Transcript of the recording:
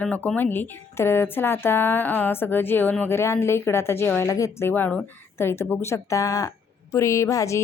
नको म्हणली. तर चला आता सगळं जेवण वगैरे आणलं इकडं, आता जेवायला घेतलं वाढून. तर इथं बघू शकता पुरी भाजी.